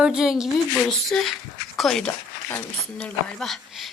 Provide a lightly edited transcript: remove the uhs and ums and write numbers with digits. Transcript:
Gördüğün gibi burası koridor. Görmüşsündür galiba.